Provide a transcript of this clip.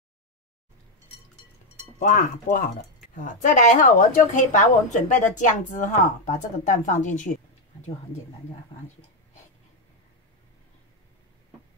哇，剥好了。好，再来哈，我就可以把我们准备的酱汁哈，把这个蛋放进去，就很简单，就放进去。